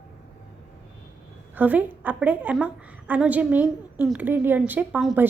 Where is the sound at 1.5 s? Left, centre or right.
Centre.